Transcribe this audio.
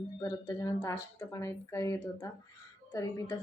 परत त्याच्यानंतर अशक्तपणा इतका येत होता, तरी मी तसं.